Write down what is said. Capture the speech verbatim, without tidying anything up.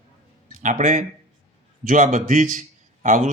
આપણે જો આ બધી જ આવૃત્તિ.